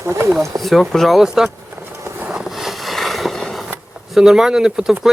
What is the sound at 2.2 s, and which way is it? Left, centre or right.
Vehicle, centre.